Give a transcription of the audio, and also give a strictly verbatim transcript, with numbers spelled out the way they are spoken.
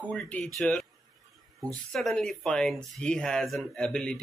School teacher who suddenly finds he has an ability.